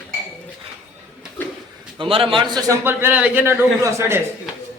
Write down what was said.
અમારા માણસો સંપલ પહેર્યા વગરના ડોકરો સડે છે.